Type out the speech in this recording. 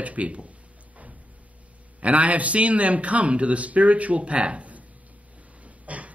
People. And I have seen them come to the spiritual path.